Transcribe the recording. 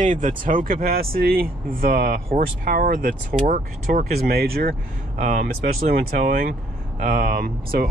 The tow capacity, the horsepower, the torque. Torque is major, especially when towing. So